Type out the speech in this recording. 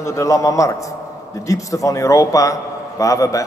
Onder de Lammermarkt, de diepste van Europa, waar we bij